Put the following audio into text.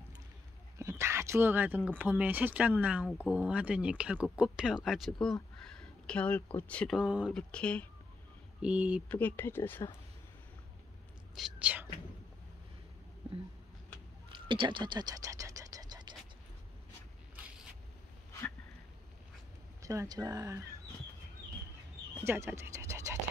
다 죽어가던 거 봄에 새싹 나오고 하더니 결국 꽃 펴가지고 겨울꽃으로 이렇게 이쁘게 펴줘서 좋죠. 자자자자자자자자자. 좋아 좋아. 자자자자자자.